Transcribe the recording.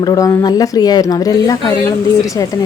നമ്മുടെ കൂടെ വന്ന് നല്ല ഫ്രീ ആയിരുന്നു. അവരെല്ലാ കാര്യങ്ങളും ഈ ഒരു ചേട്ടൻ.